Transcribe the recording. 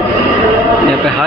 यहाँ पे।